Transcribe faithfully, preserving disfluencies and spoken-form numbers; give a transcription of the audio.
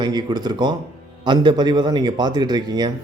வாங்கி கொடுத்துருக்கோம். அந்த பதிவை தான் நீங்கள் பார்த்துக்கிட்டு இருக்கீங்க.